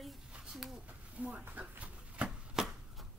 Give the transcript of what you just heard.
3, 2, 1.